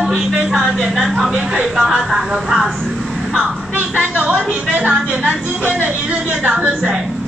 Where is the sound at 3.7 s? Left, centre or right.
Right.